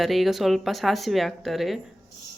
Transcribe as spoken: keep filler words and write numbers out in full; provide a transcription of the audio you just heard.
ಈಗ ಸ್ವಲ್ಪ ಸಾಸಿವೆ ಹಾಕ್ತಾರೆ.